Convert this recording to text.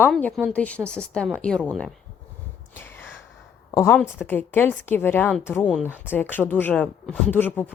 Як мантична система і руни. Огам — це такий кельтський варіант рун. Це якщо дуже, дуже.